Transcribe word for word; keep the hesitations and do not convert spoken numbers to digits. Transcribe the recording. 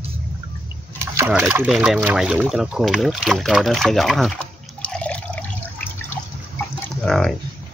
Rồi để chú đen đem ra ngoài vũ cho nó khô nước, mình coi nó sẽ rõ hơn. Rồi.